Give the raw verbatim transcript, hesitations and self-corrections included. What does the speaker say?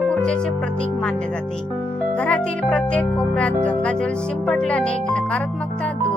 ऊर्जेचे प्रतीक मानले जाते. घरातील प्रत्येक कोपऱ्यात गंगाजल शिंपडल्याने नकारात्मकता दूर.